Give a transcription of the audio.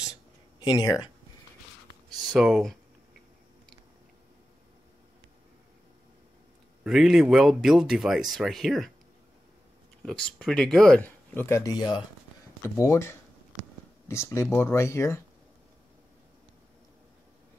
In here. So really well built device right here. Looks pretty good. Look at the board, display board right here.